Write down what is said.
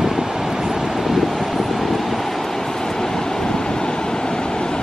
(no speech)